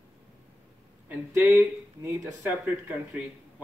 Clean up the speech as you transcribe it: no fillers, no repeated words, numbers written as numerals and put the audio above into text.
And they need a separate country.